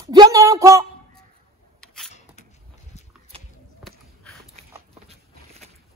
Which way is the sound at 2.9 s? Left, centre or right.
Left.